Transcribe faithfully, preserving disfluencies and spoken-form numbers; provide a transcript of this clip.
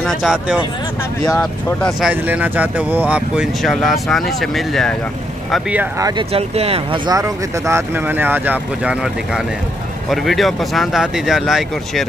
लेना चाहते हो या आप छोटा साइज़ लेना चाहते हो, वो आपको इंशाल्लाह आसानी से मिल जाएगा। अभी आगे चलते हैं, हज़ारों की तादाद में मैंने आज आपको जानवर दिखाने हैं और वीडियो पसंद आती जाए लाइक और शेयर।